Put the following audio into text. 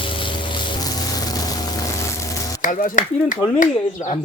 잘 봐세요. 이런 돌멩이가 있어도 안.